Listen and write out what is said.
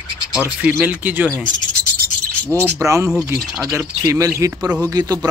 और फीमेल की जो है वो ब्राउन होगी। अगर फीमेल हीट पर होगी तो।